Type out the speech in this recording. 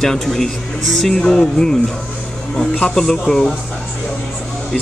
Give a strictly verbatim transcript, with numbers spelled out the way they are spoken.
Down to a single wound, while Papa Loco is